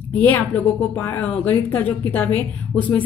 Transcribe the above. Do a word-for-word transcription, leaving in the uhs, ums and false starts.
ये आप लोगों को गणित का जो किताब है उसमें से।